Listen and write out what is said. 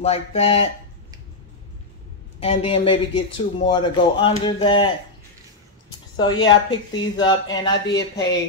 Like that. And then maybe get two more to go under that. So yeah, I picked these up and I did pay